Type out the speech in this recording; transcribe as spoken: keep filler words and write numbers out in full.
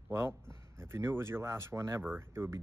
Well, if you knew it was your last one ever, it would be